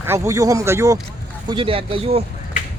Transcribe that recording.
เอาผู้อยู่ห่มก็อยู่ผู้อยู่แดดก็อยู่